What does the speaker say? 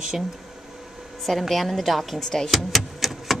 Set them down in the docking station.